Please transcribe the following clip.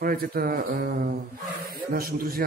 Отправить это нашим друзьям.